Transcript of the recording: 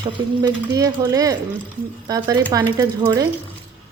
Shopping bag দিয়ে হলে তাড়াতাড়ি পানিটা ঝরে।